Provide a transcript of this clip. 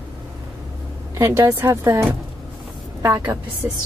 And it does have the backup assist.